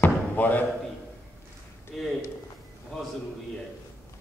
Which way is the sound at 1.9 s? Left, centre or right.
Centre.